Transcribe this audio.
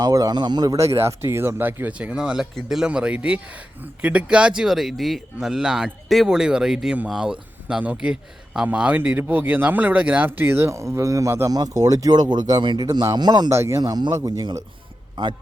മാവുകളാണ് നമ്മളിവിടെ ഗ്രാഫ്റ്റ് ചെയ്ത് ഉണ്ടാക്കി വെച്ചേക്കുന്ന നല്ല കിടിലം വെറൈറ്റി, കിടുക്കാച്ചി വെറൈറ്റി, നല്ല അടിപൊളി വെറൈറ്റി മാവ്. നോക്കി ആ മാവിന്റെ ഇരിപ്പ് നോക്കി. നമ്മളിവിടെ ഗ്രാഫ്റ്റ് ചെയ്ത് മാത്രം നമ്മളെ ക്വാളിറ്റിയോടെ കൊടുക്കാൻ വേണ്ടിയിട്ട് നമ്മളുണ്ടാക്കിയ നമ്മളെ കുഞ്ഞുങ്ങൾ.